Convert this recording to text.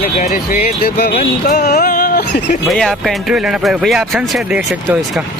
घर श्वेत भवन को। भैया आपका इंटरव्यू लेना पड़ेगा। भैया आप सनसेट देख सकते हो इसका।